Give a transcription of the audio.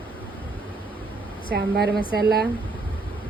Sambar masala.